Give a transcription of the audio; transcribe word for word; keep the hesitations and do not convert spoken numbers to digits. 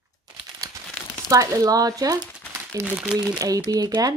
Slightly larger in the green A B again.